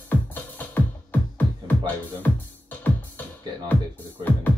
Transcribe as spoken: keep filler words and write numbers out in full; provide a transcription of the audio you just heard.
You can play with them, you get an idea for the groove. And